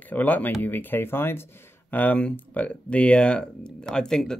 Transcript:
I like my UV K5s, but I think that